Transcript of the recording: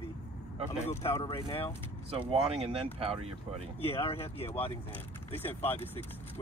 Okay. I'm gonna go powder right now. So wadding and then powder you're putting. Yeah, I already have, yeah, wadding's in. They said 5 to 6.